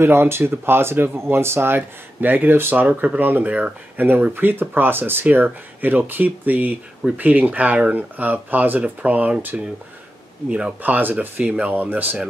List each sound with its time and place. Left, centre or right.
0.0 s speech: right
1.8 s speech: right